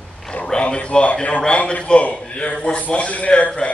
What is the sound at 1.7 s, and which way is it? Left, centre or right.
A man's voice, left.